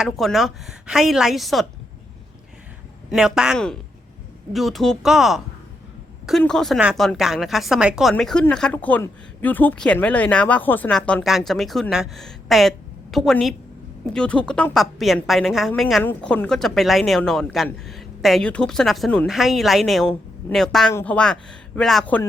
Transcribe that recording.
ทุกคนเนาะให้ไลฟ์สด แนวตั้ง YouTube ก็ ขึ้นโฆษณาตอนกลางนะคะ สมัยก่อนไม่ขึ้นนะคะ ทุกคน YouTube เขียนไว้เลยนะว่าโฆษณาตอนกลางจะไม่ขึ้นนะ แต่ทุกวันนี้ YouTube ก็ต้องปรับเปลี่ยนไปนะคะ ไม่งั้นคนก็จะไปไลฟ์แนวนอนกัน แต่ YouTube สนับสนุนให้ไลฟ์แนวตั้ง เพราะว่าเวลาคน